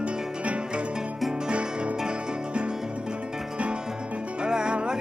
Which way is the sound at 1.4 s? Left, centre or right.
Right.